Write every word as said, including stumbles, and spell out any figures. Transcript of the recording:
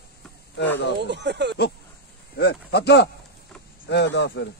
Evet, aferin. Hop. Evet, patla. Evet, aferin.